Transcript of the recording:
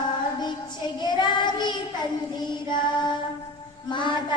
ಭಿಕ್ಷೆಗೆ ರಾಗಿ ತಂದೀರ. ಮಾತಾ.